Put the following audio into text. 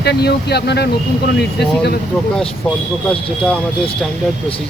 এটা নিয়েও কি আপনারা নতুন কোনো নির্দেশিকা? ফল প্রকাশ যেটা আমাদের স্ট্যান্ডার্ড প্রসিজার।